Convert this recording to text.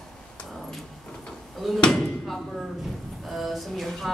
Aluminum, copper, some of your high.